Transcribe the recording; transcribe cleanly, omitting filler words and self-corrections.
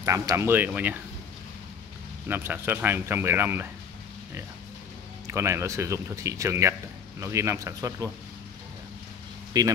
880 các bạn nhé. Năm sản xuất 2015 này. Con này nó sử dụng cho thị trường Nhật, nó ghi năm sản xuất luôn. Pin.